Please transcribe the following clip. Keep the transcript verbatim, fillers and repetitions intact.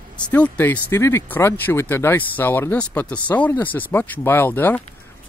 Still tasty, really crunchy with a nice sourness, but the sourness is much milder.